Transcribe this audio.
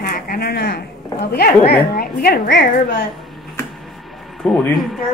Pack. I don't know. Well, we got a rare, right? We got a rare, but... Cool, dude.